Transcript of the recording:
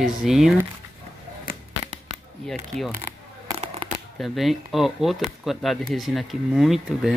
Resina. E aqui, ó, também, ó, outra quantidade de resina aqui muito grande.